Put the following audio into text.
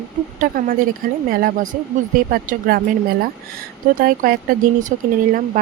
টুকটাক আমাদের এখানে মেলা বসে, বুঝতেই পারছো গ্রামের মেলা। তো তাই কয়েকটা জিনিসও কিনে নিলাম।